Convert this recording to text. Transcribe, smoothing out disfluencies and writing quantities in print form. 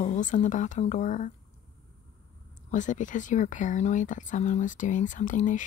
Holes in the bathroom door? Was it because you were paranoid that someone was doing something they